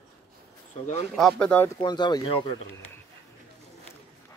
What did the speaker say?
आप पे दायित्व कौन सा भैया? मैं ऑपरेटर हूँ।